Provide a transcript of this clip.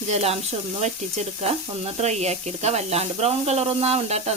ജലാംശം ഒന്ന് വറ്റിച്ചെടുക്കുക, ഒന്ന് ഡ്രൈ ആക്കി എടുക്കുക. വല്ലാണ്ട് ബ്രൗൺ കളറൊന്നും ആവണ്ട കേട്ടോ.